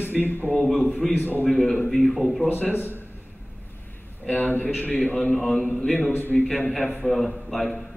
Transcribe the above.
Sleep call will freeze all the whole process. And actually on Linux we can have like